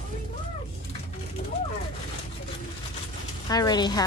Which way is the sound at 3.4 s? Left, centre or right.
Centre.